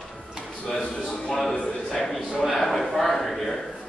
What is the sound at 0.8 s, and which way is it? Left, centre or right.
Speech, left.